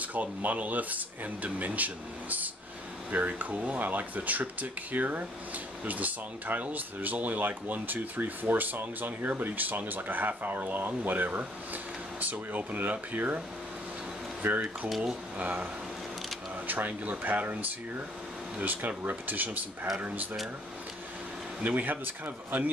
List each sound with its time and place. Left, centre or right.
0.0 s speech: right
14.4 s speech: right
15.3 s speech: right
16.6 s speech: right
21.6 s speech: right